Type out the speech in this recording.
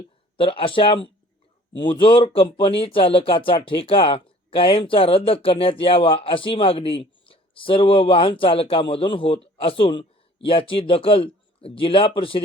तर अशा मुजोर कंपनी चालकाचा ठेका कायमचा रद्द करण्यात यावा, अशी मागणी सर्व वाहन चालकामधून होत असून याची दखल जिल्हा परिषद.